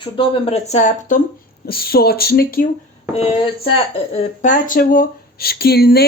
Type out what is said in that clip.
Чудовим рецептом сочників. Це печиво шкільне.